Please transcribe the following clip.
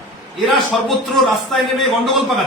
এরা সর্বত্র রাস্তায় নেমে গন্ডগোল পাকাচ্ছে।